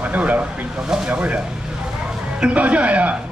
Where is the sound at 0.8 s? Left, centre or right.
Centre.